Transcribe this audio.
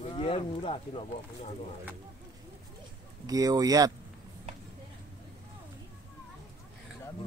Geoyat.